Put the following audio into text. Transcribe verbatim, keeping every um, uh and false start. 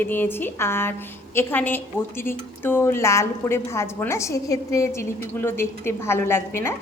নিয়েছি। আর এখানে অতিরিক্ত লাল করে ভাজবো না, সেক্ষেত্রে জিলিপিগুলো দেখতে ভালো লাগবে না।